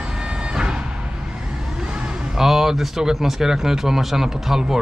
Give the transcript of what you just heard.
Ja, det stod att man ska räkna ut vad man tjänar på ett halvår.